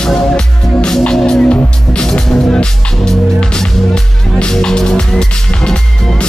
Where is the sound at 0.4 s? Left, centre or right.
Centre.